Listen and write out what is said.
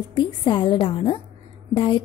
Healthy സാലഡാണ്. Diet.